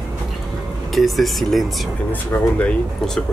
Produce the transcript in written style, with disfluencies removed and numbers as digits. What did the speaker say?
Que es de silencio. En ese vagón de ahí no se puede.